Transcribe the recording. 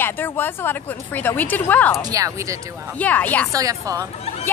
Yeah, there was a lot of gluten-free though. We did well. Yeah, we did do well. Yeah. You can still get full.